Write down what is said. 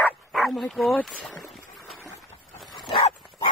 Oh my God.